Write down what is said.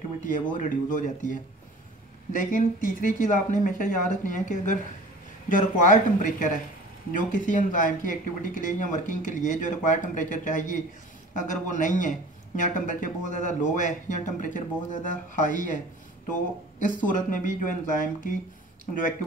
Activity है वो reduce हो जाती है। लेकिन तीसरी चीज़ आपने हमेशा याद रखनी है कि अगर जो रिक्वायर्ड टेम्परेचर है, जो किसी एंजाइम की एक्टिविटी के लिए या वर्किंग के लिए जो रिक्वायर्ड टेम्परेचर चाहिए, अगर वो नहीं है या टेम्परेचर बहुत ज़्यादा लो है या टेम्परेचर बहुत ज़्यादा हाई है, तो इस सूरत में भी जो एंजाइम की जो एक्टिविटी।